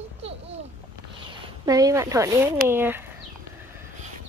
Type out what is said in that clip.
Đây bạn Thuận nè.